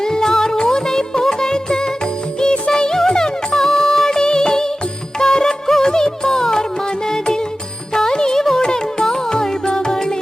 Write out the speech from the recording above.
வல்லார் உனை புகழ்ந்து இசையுடன் பாடி கரம் குவிப்பார் மனதில் கனிவுடன் வாழ்பவளே.